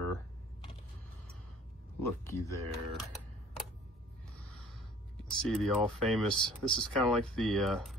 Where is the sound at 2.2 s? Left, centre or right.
Centre.